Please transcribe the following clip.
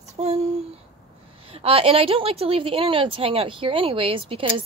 One. And I don't like to leave the internodes hang out here anyways, because